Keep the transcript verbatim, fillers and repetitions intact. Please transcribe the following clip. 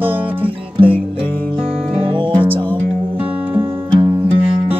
當天的你與我走。